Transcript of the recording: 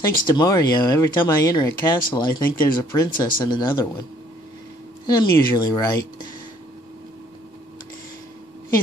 Thanks to Mario, every time I enter a castle, I think there's a princess in another one. And I'm usually right. Hey.